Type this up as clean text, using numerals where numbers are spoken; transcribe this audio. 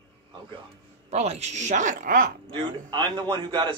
I'll go. Bro, like, shut up. Dude, I'm the one who got us.